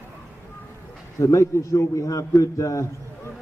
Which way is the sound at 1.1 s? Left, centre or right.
Left.